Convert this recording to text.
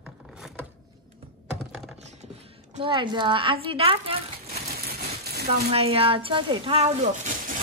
Đôi này Adidas nhá. Dòng này chơi thể thao được.